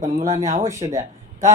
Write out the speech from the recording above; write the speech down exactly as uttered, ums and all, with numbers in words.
पण मुलांनी अवश्य द्या. का?